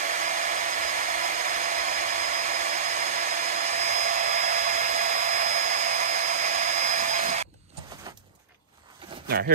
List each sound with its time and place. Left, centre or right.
0.0 s hair dryer: right